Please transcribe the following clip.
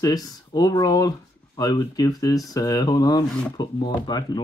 This overall, I would give this, hold on, we put them all back in.